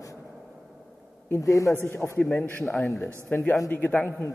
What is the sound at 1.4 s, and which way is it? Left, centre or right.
Speech, left.